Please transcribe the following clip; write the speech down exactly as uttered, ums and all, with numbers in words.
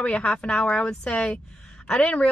Probably a half an hour, I would say. I didn't realize.